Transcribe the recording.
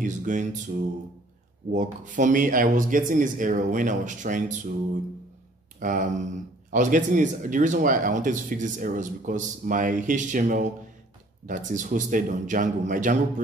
Is going to work. For me, I was getting this error when I was trying to, I was getting this. The reason why I wanted to fix this error is because my HTML that is hosted on Django, my Django